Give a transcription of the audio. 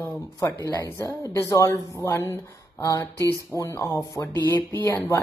fertilizer. Dissolve 1 teaspoon of DAP and 1